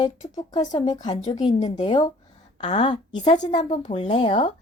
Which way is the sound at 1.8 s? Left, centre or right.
Centre.